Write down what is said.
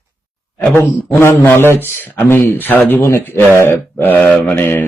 এবং ওনার নলেজ আমি সারা জীবন মানে।